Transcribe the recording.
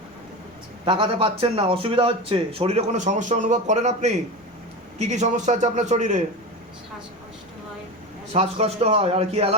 তাকাতে পারছেন না, অসুবিধা হচ্ছে। শরীরে কোনো সমস্যা অনুভব করেন আপনি? কি কি সমস্যা আছে আপনার শরীরে? শ্বাসকষ্ট হয়। শ্বাসকষ্ট হয়, আর কি?